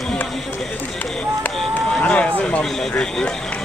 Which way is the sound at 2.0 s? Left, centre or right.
Left.